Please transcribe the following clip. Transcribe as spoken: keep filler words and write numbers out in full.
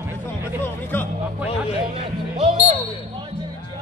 没错，没错，没错。